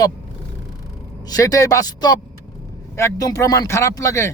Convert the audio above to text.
সেটাই বাস্তব, একদম প্রমাণ। খারাপ লাগে।